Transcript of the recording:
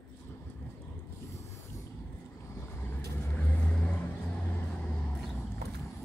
(no speech)